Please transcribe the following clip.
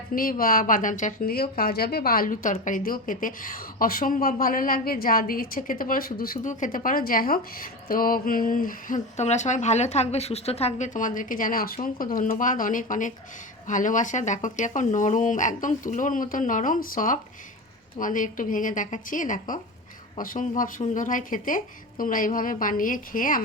চাটনি বা বাদাম চাটনি দিয়েও খাওয়া যাবে, বা আলু তরকারি দিয়েও খেতে অসম্ভব ভালো লাগবে। যা দিয়ে ইচ্ছে খেতে পারো, শুধু শুধু খেতে পারো। যাই হোক, তো তোমরা সবাই ভালো থাকবে, সুস্থ থাকবে। তোমাদেরকে জানাই অসংখ্য ধন্যবাদ, অনেক অনেক ভালোবাসা। দেখো কীরকম নরম, একদম তুলোর মতো নরম, সফট। তোমাদের একটু ভেঙে দেখাচ্ছি, দেখো অসম্ভব সুন্দর হয় খেতে। তোমরা এভাবে বানিয়ে খেয়ে।